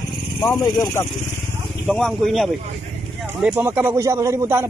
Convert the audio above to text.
Mamay ka kaku. Banguan ku ini, abay. Hindi pa makabagu siya sa libutan.